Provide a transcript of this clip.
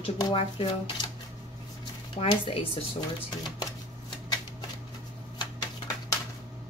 I feel. Why is the Ace of Swords here?